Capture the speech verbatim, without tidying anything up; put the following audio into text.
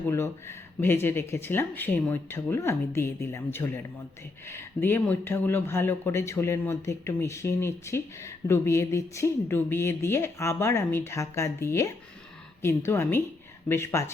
গুলো ভেজে রেখেছিলাম, সেই মুইঠাগুলো আমি দিয়ে দিলাম ঝোলের মধ্যে। দিয়ে মুইঠাগুলো ভালো করে ঝোলের মধ্যে একটু মিশিয়ে নিচ্ছি, ডুবিয়ে দিচ্ছি। ডুবিয়ে দিয়ে আবার আমি ঢাকা দিয়ে কিন্তু আমি বেশ পাঁচ।